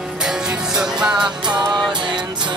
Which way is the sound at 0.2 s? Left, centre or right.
Centre.